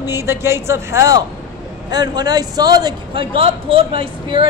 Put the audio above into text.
Me the gates of hell. And when God pulled my spirit